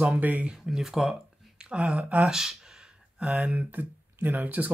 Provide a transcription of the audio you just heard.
Zombie, and you've got Ash, and you know, just got.